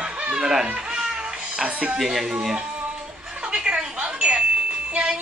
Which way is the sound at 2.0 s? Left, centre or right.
Centre.